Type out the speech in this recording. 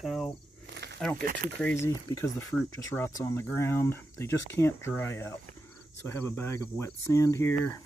I don't get too crazy because the fruit just rots on the ground. They just can't dry out. So I have a bag of wet sand here.